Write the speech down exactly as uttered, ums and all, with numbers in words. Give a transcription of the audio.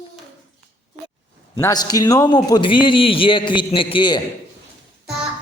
На шкільному подвір'ї є квітники. Та.